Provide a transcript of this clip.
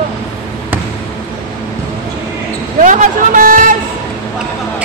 Yo, consumers!